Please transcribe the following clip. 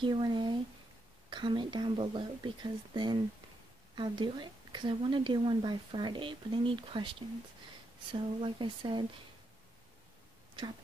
Q&A, comment down below, because then I'll do it. Because I want to do one by Friday, but I need questions. So, like I said, drop